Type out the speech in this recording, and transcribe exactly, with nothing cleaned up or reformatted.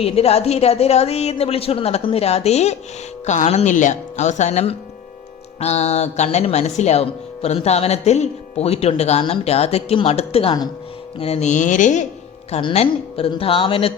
എന്റെ രാധേ രാധേ രാധേ എന്ന് വിളിച്ചുകൊണ്ട് നടക്കുന്ന രാധയെ കാണുന്നില്ല. അവസാനം കണ്ണന് മനസ്സിലാവും വൃന്ദാവനത്തിൽ പോയിട്ടുണ്ട്. കാരണം രാധയ്ക്ക് മടുത്ത് കാണും. അങ്ങനെ നേരെ കണ്ണൻ വൃന്ദാവന.